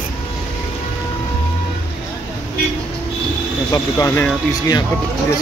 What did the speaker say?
सब दुकानें हैं, आप इसलिए यहाँ पर।